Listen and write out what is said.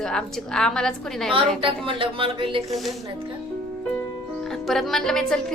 आमची आम्हालाच कोणी नाही माया मारून टाक म्हणलं, मला काही लेकरं भेट नाहीत का? परत म्हणलं मी चल.